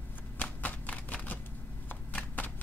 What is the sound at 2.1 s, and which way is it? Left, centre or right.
Shuffling cards, left.